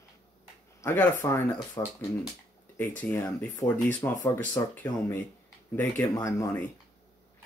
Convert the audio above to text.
I gotta find a fucking ATM before these motherfuckers start killing me and they get my money.